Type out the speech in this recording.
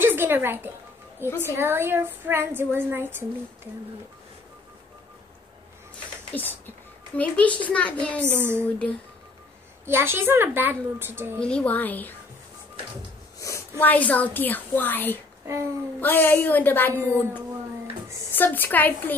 Just gonna write it. You tell your friends it was nice to meet them. Maybe she's not in the mood. Yeah, she's in a bad mood today. Really? Why? Why, Zaltia? Why? Why are you in the bad mood? Subscribe, please.